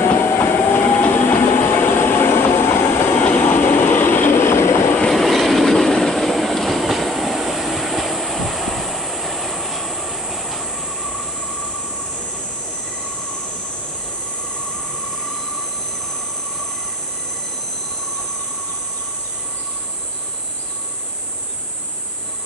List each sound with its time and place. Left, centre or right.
0.1 s train: left
3.2 s train: left
5.1 s train: centre